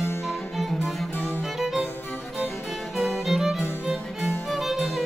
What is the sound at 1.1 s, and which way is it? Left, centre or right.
Music, left.